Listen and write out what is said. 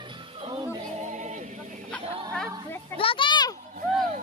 Vlogger!